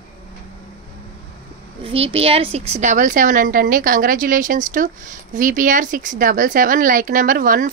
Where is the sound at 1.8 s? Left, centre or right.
Right.